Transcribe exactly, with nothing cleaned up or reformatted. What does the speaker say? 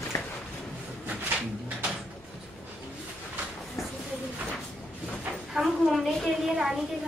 हम घूमने के लिए नानी के घर।